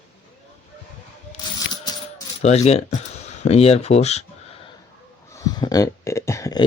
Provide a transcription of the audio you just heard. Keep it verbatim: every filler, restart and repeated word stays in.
তো আজকে এয়ারফোর্স।